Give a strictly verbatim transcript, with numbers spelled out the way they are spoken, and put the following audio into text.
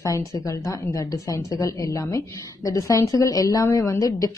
டிசைன்ஸுகள் தான் இந்த டிசைன்ஸுகள் எல்லாமே. இந்த டிசைன்ஸுகள் எல்லாமே வந்து.